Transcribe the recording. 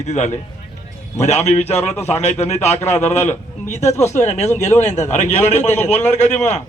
किती झाले? म्हणजे आम्ही विचारलं तर सांगायचं नाही तर 11,000 झालं. मी इथंच बसलोय ना, मी अजून गेलो नाही दादा. अरे गेलो नाही, पण मग बोलणार कधी मग?